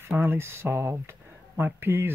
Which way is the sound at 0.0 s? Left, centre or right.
Right.